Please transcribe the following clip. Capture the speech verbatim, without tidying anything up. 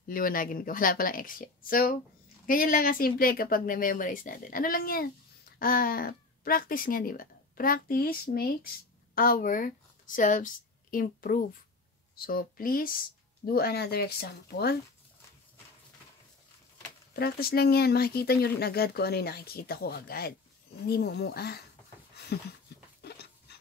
Liwanagin ko. Wala palang X yan. So, ganyan lang kasimple kapag na-memorize natin. Ano lang yan? Uh, practice nga, di ba? Practice makes ourselves improve. So, please do another example. Practice lang yan. Makikita nyo rin agad kung ano yung nakikita ko agad. Hindi mo mo ah.